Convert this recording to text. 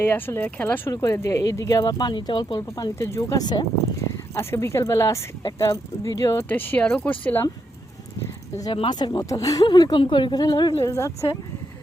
আসলে খেলা শুরু করে দিয়ে। এইদিকে আবার পানিতে অল্প অল্প পানিতে জোক আছে। আজকে বিকেলবেলা একটা ভিডিওতে শেয়ারও করছিলাম যে মাছের মতো এরকম করে করে লড়ে লড়ে যাচ্ছে।